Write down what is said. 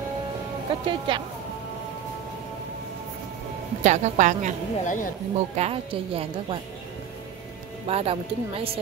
Cá trê trắng. Chào các bạn nha. Đi mua cá trê vàng các bạn. 3 đồng chín mấy.